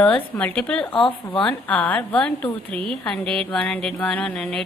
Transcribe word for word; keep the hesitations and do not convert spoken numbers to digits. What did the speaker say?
Thus, multiple of one are one, two, three, hundred, one hundred one, one hundred.